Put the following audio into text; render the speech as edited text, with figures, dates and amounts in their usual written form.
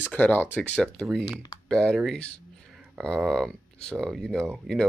It's cut out to accept 3 batteries. So you know.